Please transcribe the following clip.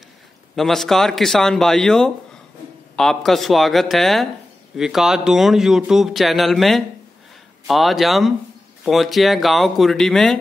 नमस्कार किसान भाइयों, आपका स्वागत है विकास दून यूट्यूब चैनल में। आज हम पहुंचे हैं गांव कुर्डी में।